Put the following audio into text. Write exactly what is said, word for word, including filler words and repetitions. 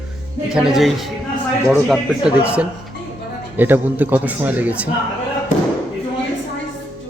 এখানে যেই বড় কার্পেটটা দেখছেন, এটা বুনতে কত সময় লেগেছে?